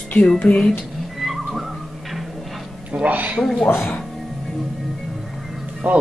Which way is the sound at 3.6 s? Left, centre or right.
Left.